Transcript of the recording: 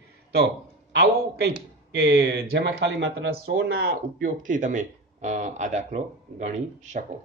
તો આવું કંઈક કે જેમાં ખાલી માત્ર 100ના ઉપયોગથી તમે આ દાખલો ગણી શકો.